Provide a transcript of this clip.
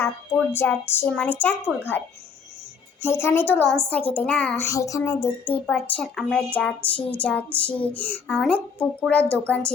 চাঁদপুর যাচ্ছি, মানে চাঁদপুর ঘাট। এখানে তো লঞ্চ থাকে, তাই না? এখানে দেখতেই পাচ্ছেন আমরা যাচ্ছি যাচ্ছি। অনেক পুকুরার দোকান।